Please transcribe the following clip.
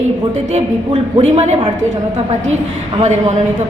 এই ভোটেতে বিপুল পরিমাণে ভারতীয় জনতা পার্টির আমাদের মনোনীত।